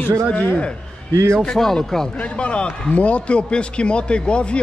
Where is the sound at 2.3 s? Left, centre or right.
Left.